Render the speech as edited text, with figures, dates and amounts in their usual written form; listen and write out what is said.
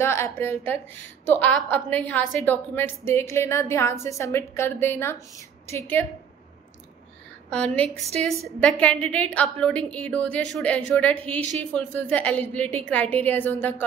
अप्रैल तक। तो आप अपने यहाँ से डॉक्यूमेंट्स देख लेना, ध्यान से सबमिट कर देना, ठीक है। Next is the candidate uploading e-dossier should ensure that he she fulfills the eligibility criteria on the